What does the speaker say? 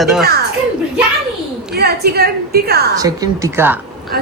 Chicken biryani. Chicken tikka. Chicken tikka.